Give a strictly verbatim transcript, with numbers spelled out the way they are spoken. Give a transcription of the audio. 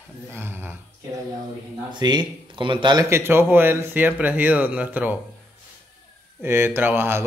Ajá. Queda ya original. Sí, comentarles que Chofo, él siempre ha sido nuestro eh, trabajador.